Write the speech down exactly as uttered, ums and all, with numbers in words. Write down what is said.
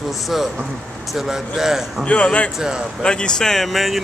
What's up? Till I die. Yeah, like, like he's saying, man, you